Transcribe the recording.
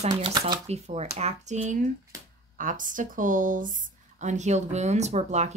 On yourself before acting. Obstacles, unhealed wounds were blocking.